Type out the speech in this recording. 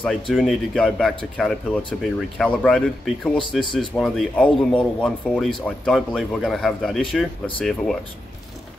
They do need to go back to Caterpillar to be recalibrated. Because this is one of the older model 140s, I don't believe we're going to have that issue. Let's see if it works.